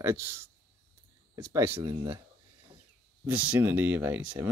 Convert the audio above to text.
It's basically in the vicinity of 87.